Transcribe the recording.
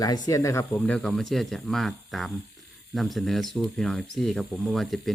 หลายเซียนนะครับผมเดี๋ยวก็มาเชียร์จะมาตาม นำเสนอสู่พี่น้อง FC ครับผมไม่ว่าจะเป็น